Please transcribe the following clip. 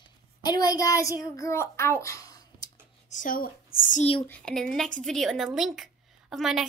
Anyway, guys, your girl out. So, see you in the next video. And the link of my next